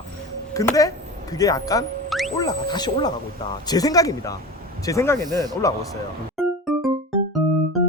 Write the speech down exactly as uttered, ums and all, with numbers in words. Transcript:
근데 그게 약간 올라가 다시 올라가고 있다. 제 생각입니다. 제 생각에는 올라가고 있어요.